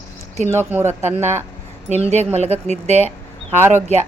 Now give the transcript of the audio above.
ತಿನ್ನೋಕೆ ಮೂರೊತ್ತನ್ನ, ನೆಮ್ಮದಿಯಾಗಿ ಮಲಗಕ್ಕೆ ನಿದ್ದೆ, ಆರೋಗ್ಯ.